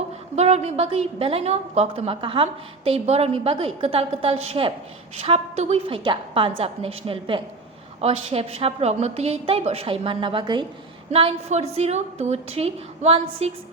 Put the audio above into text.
Borokni bagwi belaino koktwma kaham tei borokni bagwi kwtal kwtal sep sap tubui phaikha Punjab National Bank. O sep sap rokno twiwi teibo sai manna bagwi 9402316.